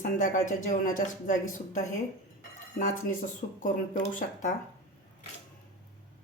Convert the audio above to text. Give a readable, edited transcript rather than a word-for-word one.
संध्याकाळच्या जेवणाच्या जागीसुद्धा हे नाचणीचं सूप करून पिऊ शकता.